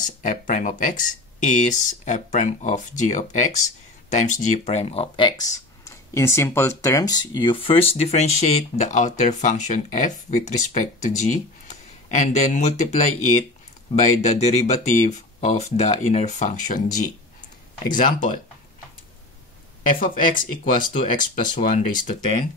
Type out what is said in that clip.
F prime of x is f prime of g of x times g prime of x. In simple terms, you first differentiate the outer function f with respect to g and then multiply it by the derivative of the inner function g. Example, f of x equals 2x plus 1 raised to 10.